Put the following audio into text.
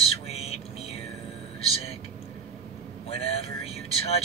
Sweet music. Whenever you touch.